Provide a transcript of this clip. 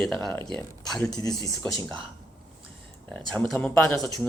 이게 발을 디딜 수 있을 것인가. 잘못하면 빠져서 죽는.